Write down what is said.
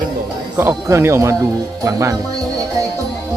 ก็เอาเครื่องนี้ออกมาดูหลังบ้านดิ